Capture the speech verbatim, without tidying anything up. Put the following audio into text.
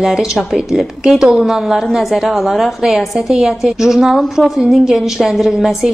Çap edilib. Qeyd olunanları nəzərə alaraq rəyasət heyəti jurnalın profilinin genişləndirilməsi.